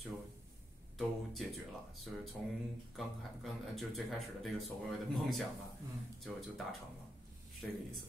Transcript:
就都解决了。所以从就最开始的这个所谓的梦想啊，就达成了，是这个意思。